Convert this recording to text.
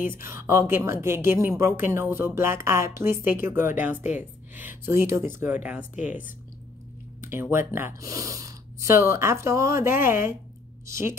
Or give me broken nose or black eye. Please take your girl downstairs. So he took his girl downstairs and whatnot. So after all that, she